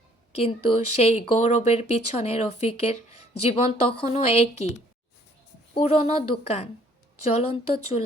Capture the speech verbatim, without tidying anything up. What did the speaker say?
কিন্তু সেই গৌরবের পিছনে রফিকের জীবন তখনও একই। পুরনো দোকান, জ্বলন্ত চুলা।